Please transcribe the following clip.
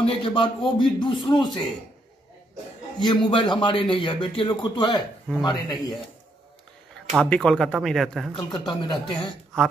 होने के बाद वो भी दूसरों से, ये मोबाइल हमारे नहीं है, बेटे लोग को तो है, हमारे नहीं है। आप भी कोलकाता में ही रहते हैं? कलकत्ता में रहते हैं। आप।